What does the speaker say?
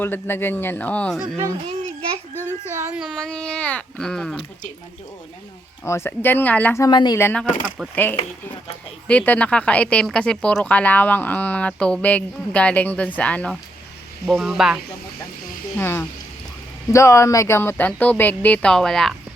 Tulad na ganyan, oh. Sobrang init guys dun sa ano, Manila. Nakakaputi man doon, ano. Oh, dyan nga lang sa Manila nakakaputi. Dito nakakaitim. Dito nakakaitim kasi puro kalawang ang mga tubig galing dun sa ano, bomba. May gamot ang tubig. Doon may gamot ang tubig, dito wala.